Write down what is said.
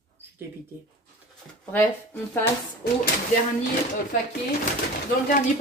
Je suis dépitée. Bref, on passe au dernier paquet. Dans le dernier